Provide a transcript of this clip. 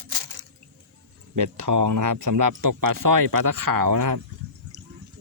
เบ็ดทองนะครับสำหรับตกปลาสร้อยปลาตะขาวนะครับ